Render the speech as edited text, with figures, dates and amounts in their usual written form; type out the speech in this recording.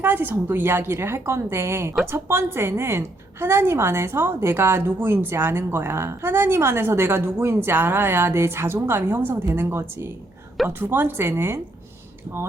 가지 정도 이야기를 할 건데 첫 번째는 하나님 안에서 내가 누구인지 아는 거야. 하나님 안에서 내가 누구인지 알아야 내 자존감이 형성되는 거지. 두 번째는